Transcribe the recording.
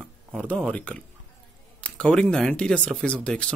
or the auricle. Covering the anterior surface of the external